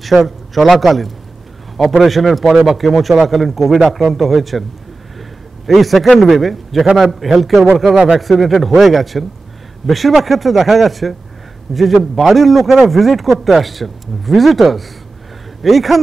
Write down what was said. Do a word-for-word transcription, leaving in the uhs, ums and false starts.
চিকিৎসা চলাকালীন, অপারেশনের পরে বা কেমো চলাকালীন কোভিড আক্রান্ত হয়েছেন, এই সেকেন্ড ওয়েভে যেখানে হেলথ কেয়ার ওয়ার্কাররা ভ্যাকসিনেটেড হয়ে গেছেন, বেশিরভাগ ক্ষেত্রে দেখা গেছে যে যে বাড়ির লোকেরা ভিজিট করতে আসছেন, ভিজিটার্স, এইখান।